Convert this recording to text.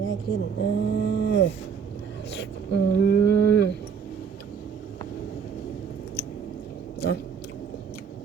ง่ายขึ้น อ่ะ